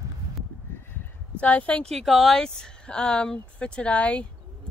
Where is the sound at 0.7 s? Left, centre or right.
Left.